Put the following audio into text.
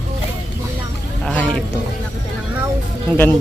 Ay, ito. Ang ganda.